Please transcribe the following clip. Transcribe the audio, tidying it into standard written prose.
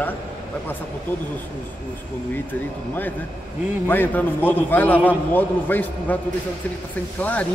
Vai passar por todos os conduítes ali e tudo mais, né? Vai entrar no módulo, vai lavar módulo, vai espurrar tudo isso, você vê que tá saindo clarinho.